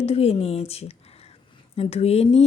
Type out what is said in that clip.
ধুয়ে নিয়েছি। ধুয়ে নিয়ে।